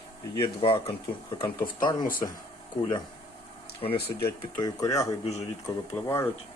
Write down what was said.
Є два акантофтальмуси, куля. Вони сидять під тою корягою, дуже рідко випливають.